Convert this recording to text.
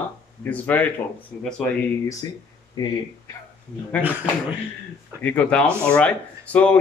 He's very tall, so that's why he, you see, he go down. All right. So.